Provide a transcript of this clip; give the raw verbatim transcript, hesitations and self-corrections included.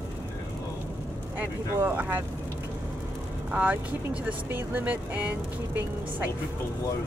And people have uh, keeping to the speed limit and keeping safe. A little bit below.